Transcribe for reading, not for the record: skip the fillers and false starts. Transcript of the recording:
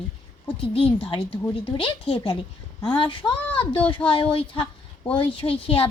প্রতিদিন ধরে ধরে ধরে খেয়ে ফেলে। আর সব দোষ হয় ওই সেই।